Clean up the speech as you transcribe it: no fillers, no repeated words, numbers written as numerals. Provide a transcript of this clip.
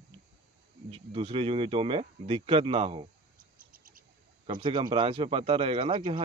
दूसरे यूनिटों में दिक्कत ना हो। कम से कम ब्रांच में पता रहेगा ना कि हाँ।